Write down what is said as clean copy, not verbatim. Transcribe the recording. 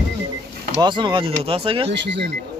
Баасын канча деп атасыз, ака? 550.